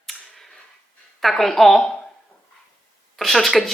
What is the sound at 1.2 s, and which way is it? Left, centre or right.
Speech, centre.